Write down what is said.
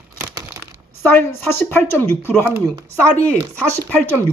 쌀 48.6% 함유. 쌀이 48.6%